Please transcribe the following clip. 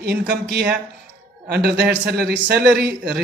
Income की है। Under the head salary, salary.